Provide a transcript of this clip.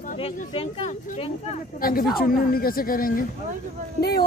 भी चुन्नी उन्नी कैसे करेंगे? नहीं।